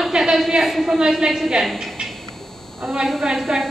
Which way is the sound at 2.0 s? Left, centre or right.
Right.